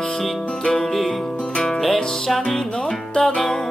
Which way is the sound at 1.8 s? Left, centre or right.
Centre.